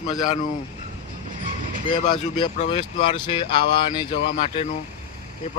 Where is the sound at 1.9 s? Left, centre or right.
Centre.